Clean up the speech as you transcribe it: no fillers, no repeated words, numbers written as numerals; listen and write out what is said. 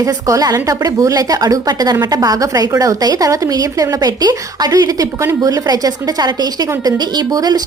వేసేసుకోవాలి. అలాంటప్పుడే బూరెలు అయితే అడుగు పట్టదనమాట, బాగా ఫ్రై కూడా అవుతాయి. తర్వాత మీడియం ఫ్లేమ్ లో పెట్టి అటు ఇటు తిప్పుకొని బూరెలు ఫ్రై చేసుకుంటే చాలా టేస్టీగా ఉంటుంది. ఈ బూరెలు.